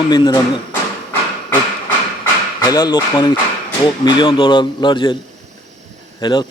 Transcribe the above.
Bin lira mı? O helal lokmanın o milyon dolarlarca helal.